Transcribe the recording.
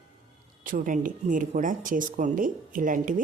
చూడండి, మీరు కూడా చేసుకోండి ఇలాంటివి.